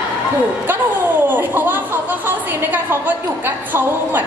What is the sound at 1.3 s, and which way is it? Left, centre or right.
Chatter, right.